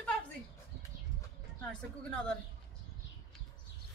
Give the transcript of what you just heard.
ببزی. ها، سکو گناه داره.